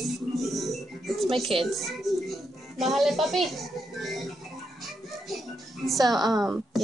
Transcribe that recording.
It's my kids. Bájale, papi. So,